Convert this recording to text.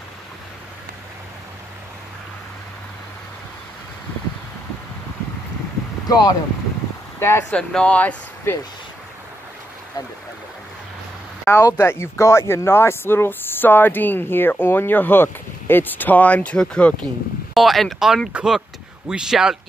Got him. That's a nice fish. End it, end it, end it. Now that you've got your nice little sardine here on your hook, it's time to cooking. Raw and uncooked, we shall